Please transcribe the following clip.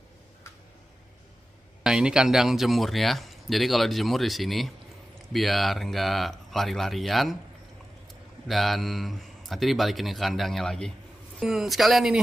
Nah, ini kandang jemurnya. Jadi kalau dijemur di sini biar nggak lari-larian, dan nanti dibalikin ke kandangnya lagi. Sekalian ini.